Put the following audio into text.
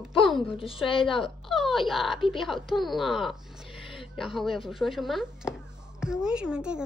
嘣就摔到，哦呀，屁屁好痛啊！然后威尔夫说什么？那为什么这个？